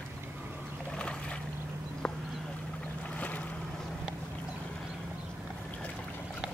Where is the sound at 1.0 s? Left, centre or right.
Centre.